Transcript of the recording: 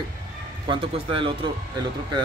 ¿Cuánto cuesta el otro pedazo?